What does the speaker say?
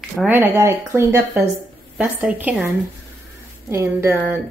All right, I got it cleaned up as best I can. And